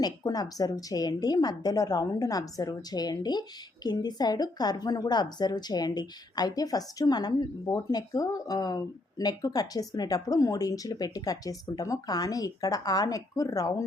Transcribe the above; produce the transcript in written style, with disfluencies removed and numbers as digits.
నెక్కును observe చేయండి, మధ్యలో రౌండ్ను observe చేయండి, కింది సైడు కర్వ్ను కూడా అబ్జర్వ్ చేయండి. అయితే ఫస్ట్ మనం boat neck cut చేసుకునేటప్పుడు 3 ఇంచులు పెట్టి కట్ చేసుకుంటాము. కానీ ఇక్కడ ఆ నెక్ రౌండ్.